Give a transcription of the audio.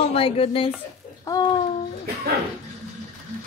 My goodness. Oh.